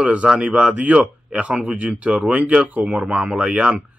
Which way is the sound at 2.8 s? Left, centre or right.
Centre.